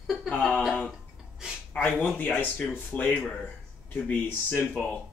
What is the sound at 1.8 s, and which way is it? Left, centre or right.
Speech, left.